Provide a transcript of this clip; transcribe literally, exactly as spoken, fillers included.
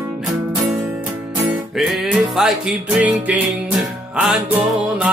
If I keep drinking, I'm gonna.